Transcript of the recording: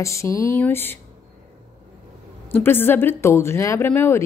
Cachinhos. Não precisa abrir todos, né? Abre a maioria.